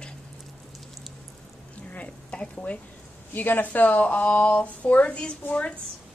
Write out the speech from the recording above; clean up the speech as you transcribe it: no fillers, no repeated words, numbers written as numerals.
Alright, back away. You're going to fill all four of these boards.